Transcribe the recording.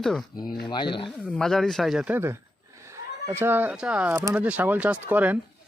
তো? মাঝারি সাইজের, তাই তো? আচ্ছা আচ্ছা, আপনারা যে ছাগল চাষ করেন।